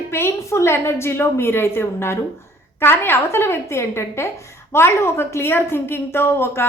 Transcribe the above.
Painful ఎనర్జీలో మీరైతే ఉన్నారు. కానీ అవతల వ్యక్తి ఏంటంటే వాళ్ళు ఒక క్లియర్ థింకింగ్తో ఒక